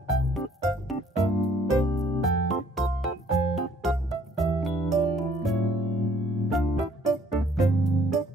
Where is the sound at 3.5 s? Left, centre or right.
Centre.